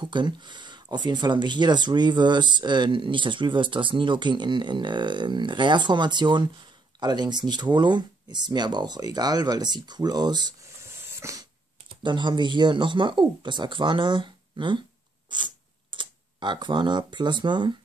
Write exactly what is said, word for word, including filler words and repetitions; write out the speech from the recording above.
Gucken. Auf jeden Fall haben wir hier das Reverse, äh, nicht das Reverse, das Nidoking in, in, äh, in Rare-Formation. Allerdings nicht Holo. Ist mir aber auch egal, weil das sieht cool aus. Dann haben wir hier nochmal, oh, das Aquana, ne? Aquana Plasma.